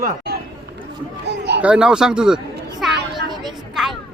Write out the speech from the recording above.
काय नाव सांग तुझं. काय?